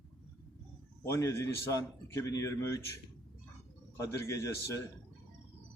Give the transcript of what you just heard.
17 Nisan 2023 Kadir Gecesi.